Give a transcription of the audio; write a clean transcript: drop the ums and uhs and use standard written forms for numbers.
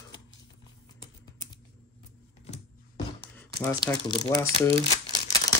Last pack of the Blasto.